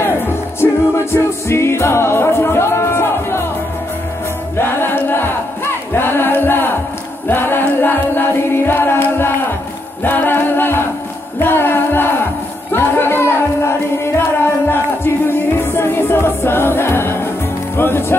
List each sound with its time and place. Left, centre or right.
0.6 s music: left
4.6 s music: left
7.2 s choir: left
10.0 s a capella: left
11.4 s music: left
15.6 s music: left